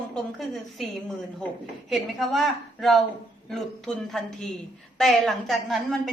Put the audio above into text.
กลมๆคือ46,000เห็นไหมคะว่าเราหลุดทุนทันที แต่หลังจากนั้นมันเป็น